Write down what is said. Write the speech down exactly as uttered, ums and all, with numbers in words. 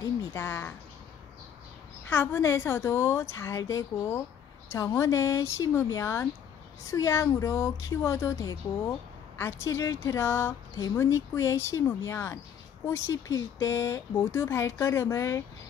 말입니다. 화분에서도 잘 되고 정원에 심으면 수양으로 키워도 되고 아치를 틀어 대문 입구에 심으면 꽃이 필 때 모두 발걸음을